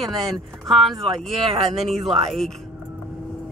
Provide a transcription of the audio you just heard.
And then Hans is like, yeah. And then he's like,